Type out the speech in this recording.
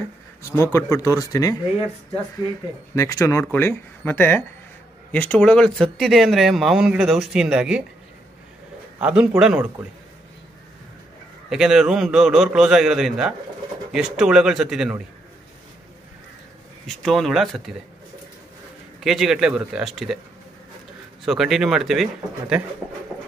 Smoke ಕೊಟ್ಬಿಟ್ಟು ತೋರಿಸ್ತೀನಿ. Layers ಜಾಸ್ತಿ ಐತೆ. ನೆಕ್ಸ್ಟು ನೋಡ್ಕೊಳ್ಳಿ. ಮತ್ತು ಎಷ್ಟು ಹುಳಗಳು ಸತ್ತಿದೆ ಅಂದರೆ ಮಾವಿನ ಗಿಡದ ಔಷಧಿಯಿಂದಾಗಿ ಅದನ್ನು ಕೂಡ ನೋಡ್ಕೊಳ್ಳಿ. ಯಾಕೆಂದರೆ room door close ಆಗಿರೋದ್ರಿಂದ ಎಷ್ಟು ಹುಳಗಳು ಸತ್ತಿದೆ ನೋಡಿ. ಇಷ್ಟೊಂದು ಹುಳ ಸತ್ತಿದೆ, ಕೆಜಿಗಟ್ಟಲೆ ಬರುತ್ತೆ ಅಷ್ಟಿದೆ. ಸೊ ಕಂಟಿನ್ಯೂ ಮಾಡ್ತೀವಿ. ಮತ್ತು.